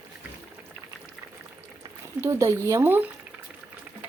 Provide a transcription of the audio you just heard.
Додаємо.